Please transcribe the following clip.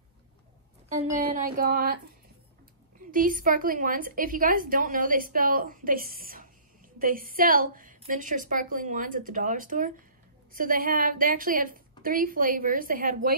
And then I got these sparkling ones. If you guys don't know, they sell miniature sparkling wines at the dollar store. So they actually had three flavors. They had white